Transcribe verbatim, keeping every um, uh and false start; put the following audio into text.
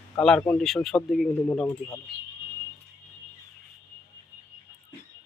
Colour condition সব দিকে কিন্তু মোটামুটি ভালো।